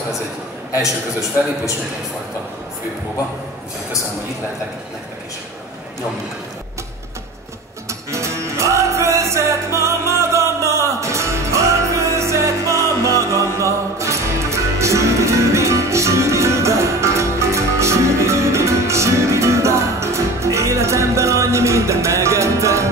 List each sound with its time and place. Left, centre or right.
8.1 s music: right